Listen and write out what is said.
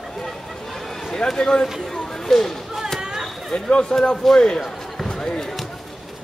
Quédate con el pico, Belén. El dos sale afuera. Ahí.